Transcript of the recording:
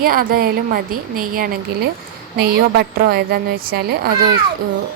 അതായാലും മതി. നെയ്യാണെങ്കിൽ നെയ്യോ ബട്ടറോ ഏതാണെന്ന് വെച്ചാൽ അത്.